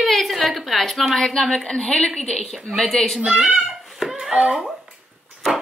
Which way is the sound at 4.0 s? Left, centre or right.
Centre.